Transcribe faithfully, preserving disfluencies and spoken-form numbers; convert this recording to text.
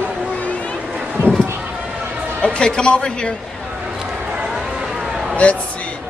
Okay, come over here. Let's see.